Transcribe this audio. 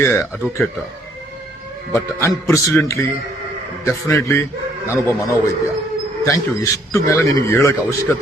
Advocate, but unprecedently definitely ನಾನೊಬ್ಬ ಮನೋವೈದ್ಯ. Thank you. ಇಷ್ಟು ಮೇಲೆ ನಿನಗೆ ಹೇಳಕ್ಕೆ ಅವಶ್ಯಕತೆ.